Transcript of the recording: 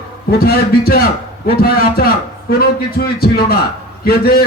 কোথায় বিচার, কোথায় আচার, কোনো কিছুই ছিল না। কে যে